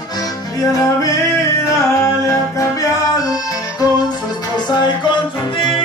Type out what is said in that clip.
Y a la vida le ha cambiado con su esposa y con su tío.